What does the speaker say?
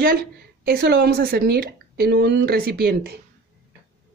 Eso lo vamos a cernir en un recipiente.